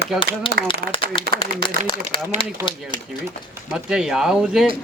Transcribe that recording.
ಕೆಲಸನ ನಾವು ಮಾಡ್ತೀವಿ ಅಂತ ನಿಮ್ಮ ಎದುರಿಗೆ ಪ್ರಾಮಾಣಿಕವಾಗಿ ಹೇಳ್ತೀವಿ. ಮತ್ತು ಯಾವುದೇ.